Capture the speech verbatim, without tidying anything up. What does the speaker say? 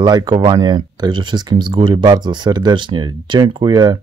lajkowanie. Także wszystkim z góry bardzo serdecznie dziękuję.